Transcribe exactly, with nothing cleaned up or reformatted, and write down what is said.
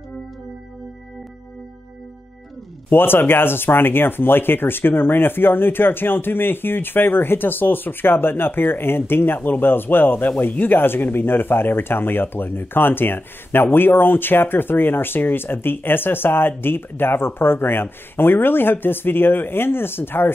What's up, guys? It's Brian again from Lake Hickory Scuba Marina. If you are new to our channel, do me a huge favor, hit this little subscribe button up here and ding that little bell as well. That way you guys are gonna be notified every time we upload new content. Now, we are on chapter three in our series of the S S I Deep Diver Program, and we really hope this video and this entire